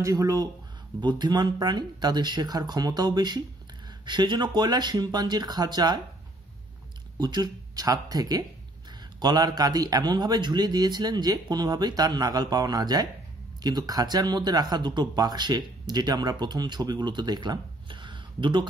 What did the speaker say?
হলো বুদ্ধিমান প্রাণী, তাদের শেখার ক্ষমতাও বেশি। সেজন্য কৈলাস শিম্পাঞ্জির খাঁচায় উঁচু ছাদ থেকে কলার কাঁদি এমনভাবে ঝুলিয়ে দিয়েছিলেন যে কোনোভাবেই তার নাগাল পাওয়া না যায়। কিন্তু খাঁচার মধ্যে রাখা দুটো বাক্সের, যেটা আমরা প্রথম ছবিগুলোতে দেখলাম, দুটো।